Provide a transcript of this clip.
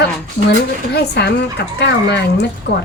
เหมือนให้3กับ9มาอย่างนี้มันกอด